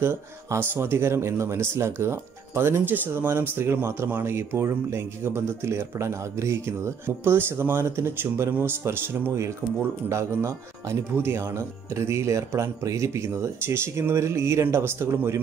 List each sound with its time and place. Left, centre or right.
0.0 s speech: right